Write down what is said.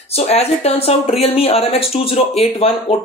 So as it turns out, Realme RMX 2081 और